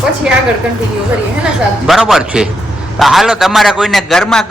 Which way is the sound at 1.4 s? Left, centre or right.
Centre.